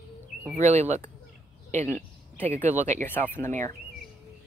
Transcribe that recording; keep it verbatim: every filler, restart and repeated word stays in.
Really look and take a good look at yourself in the mirror.